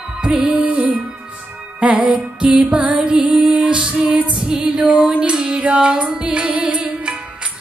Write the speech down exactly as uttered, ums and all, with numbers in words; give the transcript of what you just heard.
প্রেম একেবারে এসেছিল নীরবে।